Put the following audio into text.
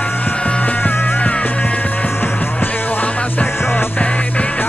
Two homosexual baby.